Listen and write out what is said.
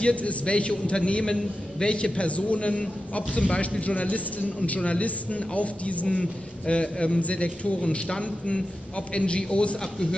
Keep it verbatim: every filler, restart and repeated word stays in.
Ist, welche Unternehmen, welche Personen, ob zum Beispiel Journalistinnen und Journalisten auf diesen äh, ähm, Selektoren standen, ob N G Os abgehört.